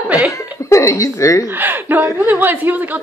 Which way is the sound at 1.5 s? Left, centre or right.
Right.